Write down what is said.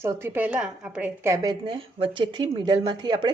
સૌથી પહેલાં આપણે કેબેજને વચ્ચેથી મિડલમાંથી આપણે